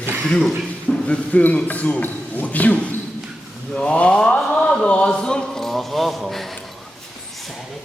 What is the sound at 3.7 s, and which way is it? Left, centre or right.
Chant, left.